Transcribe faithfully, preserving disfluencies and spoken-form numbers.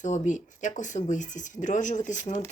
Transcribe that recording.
Собі, як особистість, відроджуватись внутрішньо.